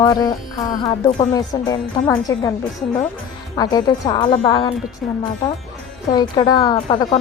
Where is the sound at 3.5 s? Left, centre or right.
Centre.